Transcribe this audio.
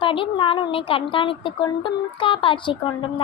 நான் உன்னை கண்காணித்து கொண்டும் காப்பாற்றிக் கொண்டும்.